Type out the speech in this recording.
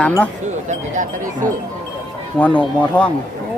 ามเนาะ ซื้อจักรยานจะได้ซื้อ หัวโหนกหมอทอง